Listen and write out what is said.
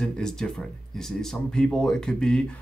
Is different. You see, some people it could be